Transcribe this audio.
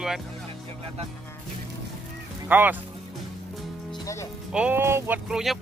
Kaos. Oh, buat krunya.